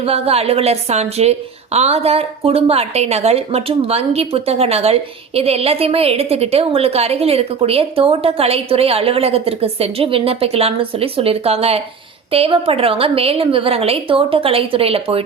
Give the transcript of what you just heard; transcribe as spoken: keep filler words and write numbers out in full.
நிர்வாக அலுவலர் சான்று, ஆதார், குடும்ப அட்டை நகல் மற்றும் வங்கி புத்தக நகல், இது எல்லாத்தையுமே எடுத்துக்கிட்டு உங்களுக்கு அருகில் இருக்கக்கூடிய தோட்டக்கலைத்துறை அலுவலகத்திற்கு சென்று விண்ணப்பிக்கலாம்னு சொல்லி சொல்லியிருக்காங்க. தேவைப்படுறவங்க மேலும் விவரங்களை தோட்டக்கலைத்துறையில போயிட்டு.